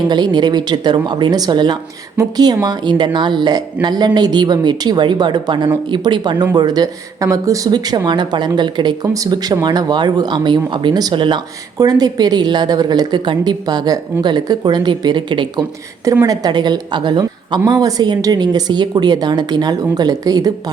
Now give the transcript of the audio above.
நிறைவேற்றி தரும் அப்படின்னு சொல்லலாம். முக்கியமாக இந்த நாளில் நல்லெண்ணெய் தீபம் ஏற்றி வழிபாடு பண்ணணும். இப்படி பண்ணும் பொழுது நமக்கு சுபிக்ஷமான பலன்கள் கிடைக்கும், சுபிக்ஷமான வாழ்வு அமையும் அப்படின்னு சொல்லலாம். குழந்தை பேறு இல்லாதவர்களுக்கு கண்டிப்பாக உங்களுக்கு குழந்தை பேறு கிடைக்கும். திருமண தடைகள் அகலும். அமாவாசை என்று நீங்கள் செய்யக்கூடிய தானத்தினால் உங்களுக்கு இது.